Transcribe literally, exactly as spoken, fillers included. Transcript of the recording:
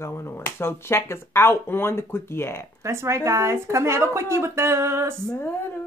Going on. So check us out on the Quickie app. That's right, guys. Come have a quickie with us.